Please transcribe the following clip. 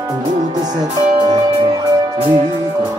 Uutiset ei mua liikuta.